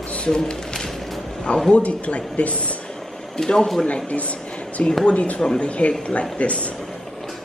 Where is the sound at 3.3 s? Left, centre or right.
Centre.